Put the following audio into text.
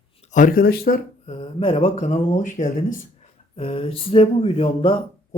Arkadaşlar merhaba, kanalıma hoş geldiniz. Size bu videomda